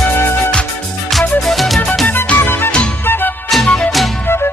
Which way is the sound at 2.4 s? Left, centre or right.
Left.